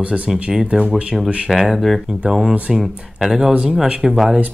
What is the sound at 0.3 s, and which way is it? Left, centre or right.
Speech, centre.